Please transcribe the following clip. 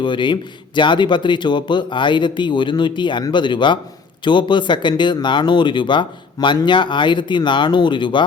രൂപ വരെയും, ജാതിപത്രി ചുവപ്പ് 1150 രൂപ, ചുവപ്പ് സെക്കൻഡ് 400 രൂപ, മഞ്ഞ 1400 രൂപ.